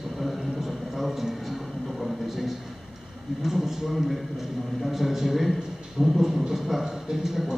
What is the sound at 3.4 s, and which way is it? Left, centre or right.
A man's voice, centre.